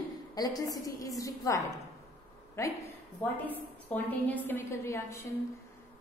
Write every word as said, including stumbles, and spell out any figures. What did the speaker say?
Electricity is required, right? What is spontaneous chemical reaction?